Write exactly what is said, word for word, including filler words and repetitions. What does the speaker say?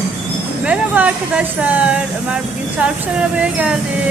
Merhaba arkadaşlar. Ömer bugün çarpışan arabaya geldi.